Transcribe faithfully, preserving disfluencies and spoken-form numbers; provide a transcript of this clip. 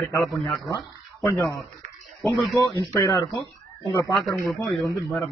களப்பணியாற்றலாம். கொஞ்சம் உங்களுக்கும் இன்ஸ்பயரா இருக்கும், உங்களை பாக்குறவங்களுக்கும் இது வந்து.